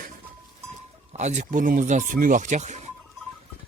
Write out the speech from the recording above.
Azıcık burnumuzdan sümük akacak.